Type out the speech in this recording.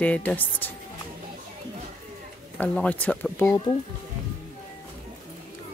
Deer dust, a light up bauble.